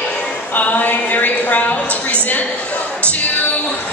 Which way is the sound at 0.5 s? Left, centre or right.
Left.